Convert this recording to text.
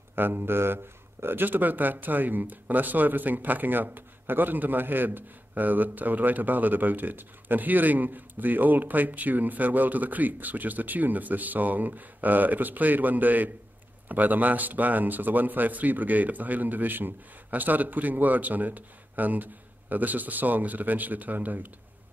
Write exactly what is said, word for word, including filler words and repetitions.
And uh, uh, just about that time, when I saw everything packing up, I got into my head uh, that I would write a ballad about it. And hearing the old pipe tune, Farewell to the Creeks, which is the tune of this song, uh, it was played one day by the massed bands of the one five three Brigade of the Highland Division. I started putting words on it, and uh, this is the song as it eventually turned out.